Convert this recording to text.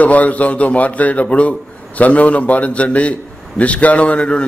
భాగస్వామితో మాట్లాడేటప్పుడు సంయమనం పాటించండి. నిష్కారణమైనటువంటి